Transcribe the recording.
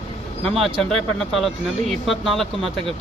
ನಮ್ಮ ಚನ್ನರಾಯಪಟ್ಟಣ ತಾಲೂಕಿನಲ್ಲಿ 24 ಮತಗಟ್ಟೆ.